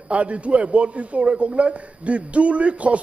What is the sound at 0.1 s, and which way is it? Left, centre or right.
A man's voice, right.